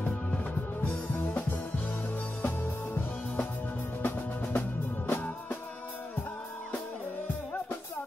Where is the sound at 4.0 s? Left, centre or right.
Left.